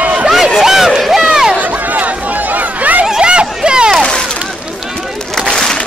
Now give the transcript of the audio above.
Daj siatkę! Daj siatkę!